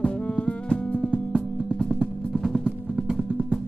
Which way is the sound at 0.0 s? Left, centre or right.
Left.